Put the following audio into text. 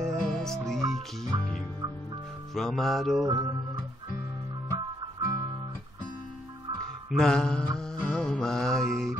Keep you from my door. Now my